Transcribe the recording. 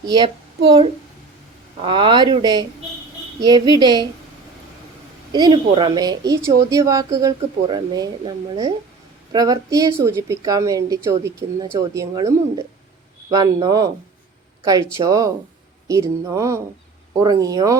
എപ്പോൾ, ആരുടെ, എവിടെ. ഇതിനു പുറമെ, ഈ ചോദ്യവാക്കുകൾക്ക് പുറമെ നമ്മൾ പ്രവൃത്തിയെ സൂചിപ്പിക്കാൻ വേണ്ടി ചോദിക്കുന്ന ചോദ്യങ്ങളുമുണ്ട്. വന്നോ, കഴിച്ചോ, ഇരുന്നോ, ഉറങ്ങിയോ.